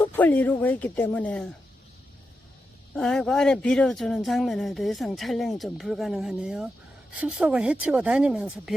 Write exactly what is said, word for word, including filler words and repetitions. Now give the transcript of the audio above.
숲을 이루고 있기 때문에 아이고, 아래 빌어주는 장면을 더 이상 촬영이 좀 불가능하네요. 숲속을 헤치고 다니면서.